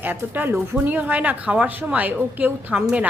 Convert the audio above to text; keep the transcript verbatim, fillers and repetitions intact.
এতটা লোভনীয় হয় না, খাওয়ার সময় ও কেউ থামবে না।